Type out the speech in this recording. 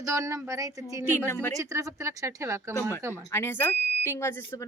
2 number आहे इथं, 3 number. तीन नंबर आहे. चित्र फक्त लक्षात ठेवा, कमळ. कमळ. कमळ. आणि ह्याचा टिंग वाजतो.